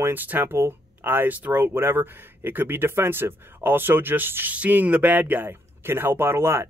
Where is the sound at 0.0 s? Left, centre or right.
Right.